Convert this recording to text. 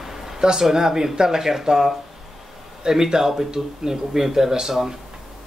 Tässä oli nämä viinit tällä kertaa. Ei mitään opittu, niin kuin Viini TV:ssä on.